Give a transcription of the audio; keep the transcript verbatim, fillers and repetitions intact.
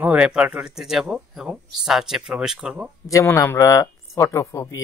রেপার্টরিতে যাব এবং সার্চে প্রবেশ করব। যেমন আমরা ফটোফোবিয়া।